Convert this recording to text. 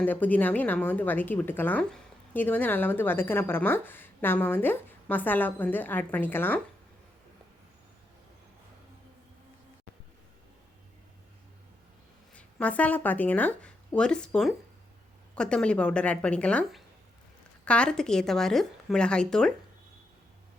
அந்த புதினாவையும் நம்ம வந்து வதக்கி விட்டுக்கலாம். இது வந்து நல்லா வந்து வதக்கின அப்புறமா நாம் வந்து மசாலா வந்து ஆட் பண்ணிக்கலாம். மசாலா பார்த்திங்கன்னா ஒரு ஸ்பூன் கொத்தமல்லி பவுடர் ஆட் பண்ணிக்கலாம். காரத்துக்கு ஏற்றவாறு மிளகாய்த்தூள்.